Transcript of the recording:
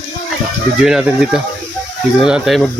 Video natin dito. Dito na lang tayo mag